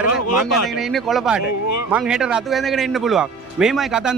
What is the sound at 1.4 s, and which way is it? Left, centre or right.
Speech, left.